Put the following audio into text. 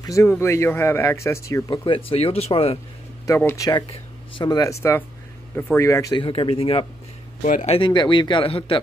Presumably you'll have access to your booklet, so you'll just want to double check some of that stuff before you actually hook everything up. But I think that we've got it hooked up.